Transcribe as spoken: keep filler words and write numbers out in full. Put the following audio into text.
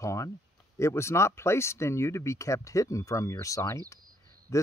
It was not placed in you to be kept hidden from your sight.